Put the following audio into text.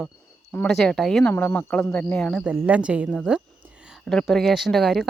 നമ്മുടെ ചേട്ടായി നമ്മുടെ മക്കളും തന്നെയാണ് ഇതെല്ലാം ചെയ്യുന്നത്. ഡ്രിപ്പ് ഇറിഗേഷൻ്റെ കാര്യം.